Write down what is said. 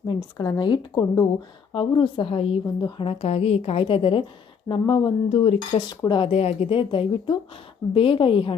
ಡಾಕ್ಯುಮೆಂಟ್ಸ್ಗಳನ್ನು ಇಟ್ಕೊಂಡು ಅವರು ಸಹ ಈ ಒಂದು ಹಣಕ್ಕಾಗಿ ಕಾಯ್ತಾ ಇದ್ದಾರೆ. ನಮ್ಮ ಒಂದು ರಿಕ್ವೆಸ್ಟ್ ಕೂಡ ಅದೇ ಆಗಿದೆ, ದಯವಿಟ್ಟು ಬೇಗ ಈ ಹಣ.